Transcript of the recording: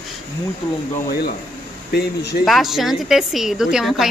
Muito longão aí lá. PMG. Bastante tecido, tem um